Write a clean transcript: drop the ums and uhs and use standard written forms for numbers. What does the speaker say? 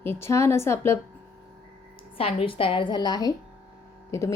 हे छान असं आपलं सँडविच तयार झालं आहे. ते तुम्ही.